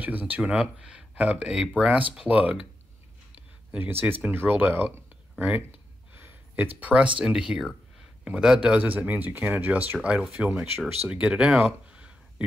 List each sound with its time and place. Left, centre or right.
0.0 s speech: right
3.7 s speech: right
6.1 s a sound: right
7.2 s speech: centre
10.4 s speech: centre
11.9 s a sound: centre